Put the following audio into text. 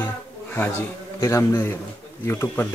हाँ जी। फिर हमने यूट्यूब पर।